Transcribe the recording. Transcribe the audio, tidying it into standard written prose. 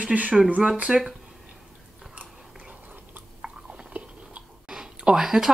Richtig schön würzig. Oh, jetzt